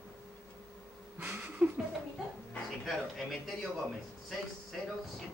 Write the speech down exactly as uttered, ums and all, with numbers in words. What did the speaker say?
¿Me permite? Sí, claro, Emeterio Gómez, seis cero siete.